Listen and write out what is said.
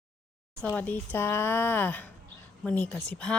สวัสดีจ้า มื้อนี้ก็สิพา